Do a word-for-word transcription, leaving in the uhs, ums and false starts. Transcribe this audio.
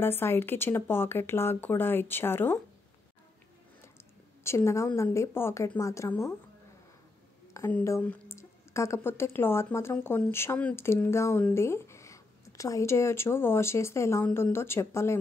సైడ్కి చిన్న పాకెట్ లాగా కూడా ఇచ్చారు. చిన్నగా ఉందండి పాకెట్ మాత్రము. అండ్ కాకపోతే క్లాత్ మాత్రం కొంచెం థిన్గా ఉంది. ట్రై చేయొచ్చు, వాష్ చేస్తే ఎలా ఉంటుందో చెప్పలేము.